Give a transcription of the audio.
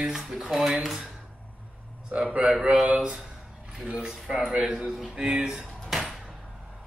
The coins, so upright rows, do those front raises with these.